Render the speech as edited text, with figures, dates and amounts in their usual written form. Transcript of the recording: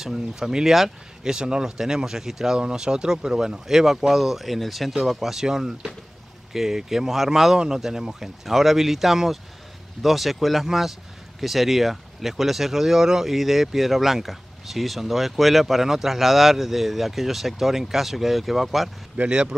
Un familiar, eso no los tenemos registrado nosotros, pero bueno, evacuado en el centro de evacuación que hemos armado, no tenemos gente. Ahora habilitamos dos escuelas más, que sería la Escuela Cerro de Oro y de Piedra Blanca. Sí, son dos escuelas para no trasladar de aquellos sectores en caso que haya que evacuar. Vialidad.